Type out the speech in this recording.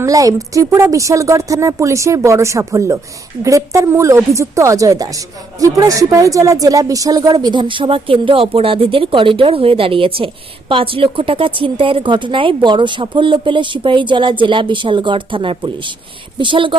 মামলায় ত্রিপুরা বিশালগড় থানার পুলিশের বড় সাফল্য, গ্রেপ্তার মূল অভিযুক্ত অজয় দাস। ত্রিপুরা সিপাহীজলা জেলা বিশালগড় বিধানসভা কেন্দ্র অপরাধীদের করিডোর হয়ে দাঁড়িয়েছে। 5 লক্ষ টাকা ছিনতাইয়ের ঘটনায় বড় সাফল্য পেল সিপাহীজলা জেলা বিশালগড় থানার পুলিশ। বিশালগড়।